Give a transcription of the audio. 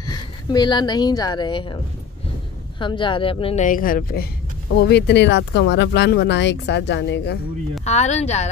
मेला नहीं जा रहे हैं हम जा रहे हैं अपने नए घर पे, वो भी इतनी रात को हमारा प्लान बना है एक साथ जाने का। हारून जा रहा।